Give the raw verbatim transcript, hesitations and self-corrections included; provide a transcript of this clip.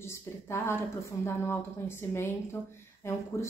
Despertar, aprofundar no autoconhecimento. É um curso.